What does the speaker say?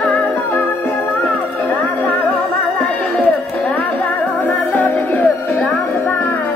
I know I'll be alive. I've got all my life to live. I've got all my love to give. And I'll survive.